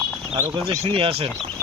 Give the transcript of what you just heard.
আর ওখানে যে শুনিয়ে আসেন।